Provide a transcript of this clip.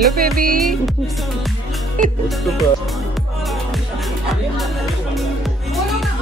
Hello baby.